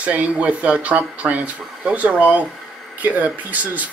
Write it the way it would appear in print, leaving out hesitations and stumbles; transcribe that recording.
Same with Trump transfer. Those are all pieces.